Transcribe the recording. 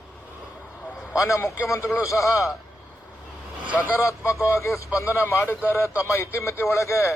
ಮಾನ್ಯ ಮುಖ್ಯಮಂತ್ರಿಗಳು ಸಹ ಸಕಾರಾತ್ಮಕವಾಗಿ ಸ್ಪಂದನೆ ಮಾಡಿದ್ದಾರೆ. ತಮ್ಮ ಇತಿಮಿತಿ ಒಳಗೆ.